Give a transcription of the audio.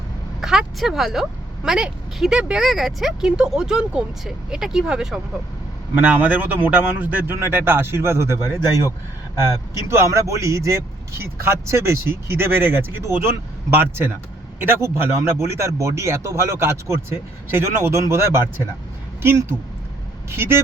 খাচ্ছে ভালো, মানে খিদে বেড়ে গেছে কিন্তু ওজন কমছে, এটা কিভাবে সম্ভব? মানে আমাদের মতো মোটা মানুষদের জন্য এটা একটা আশীর্বাদ হতে পারে। যাই হোক, কিন্তু আমরা বলি যে খাচ্ছে বেশি, খিদে বেড়ে গেছে, কিন্তু ওজন বাড়ছে না, এটা খুব ভালো। আমরা বলি তার বডি এত ভালো কাজ করছে, সেই জন্য ওজন বোধহয় বাড়ছে না। কিন্তু খিদে